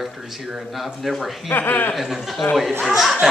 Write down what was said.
Directors here, and I've never handed an employee a stack.